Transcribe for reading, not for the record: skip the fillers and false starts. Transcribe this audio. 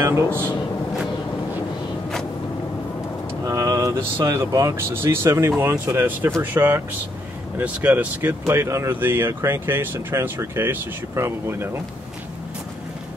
Handles. This side of the box is Z71, so it has stiffer shocks, and it's got a skid plate under the crankcase and transfer case, as you probably know.